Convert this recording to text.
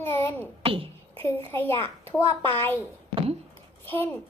เงิน คือขยะทั่วไป เช่น